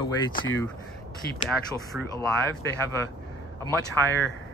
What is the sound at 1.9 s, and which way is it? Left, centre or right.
Speech, centre.